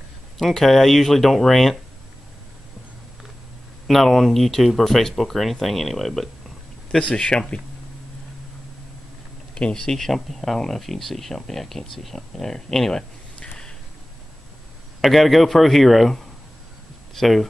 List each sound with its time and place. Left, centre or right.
0.4 s speech: centre
3.8 s speech: centre
7.0 s speech: left
9.6 s speech: centre
15.0 s speech: centre